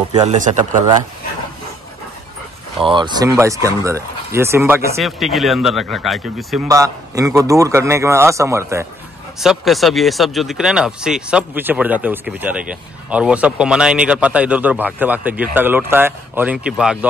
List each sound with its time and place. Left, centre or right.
0.1 s speech: centre
2.8 s speech: centre